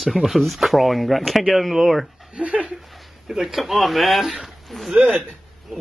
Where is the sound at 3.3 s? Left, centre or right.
Centre.